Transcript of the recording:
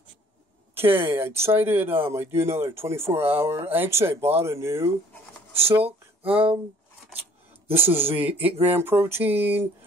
Okay, I decided I do another 24-hour. I bought a new Sylk. This is the 8-gram protein.